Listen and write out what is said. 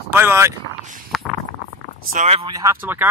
Bye bye. So everyone, you have to look